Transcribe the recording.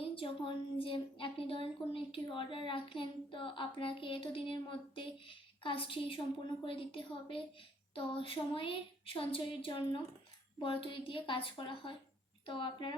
যখন যে আপনি ধরেন কোনো একটি অর্ডার রাখলেন, তো আপনাকে এত দিনের মধ্যে কাজটি সম্পূর্ণ করে দিতে হবে। তো সময়ের সঞ্চয়ের জন্য বড় তুলি দিয়ে কাজ করা হয়। তো আপনারা।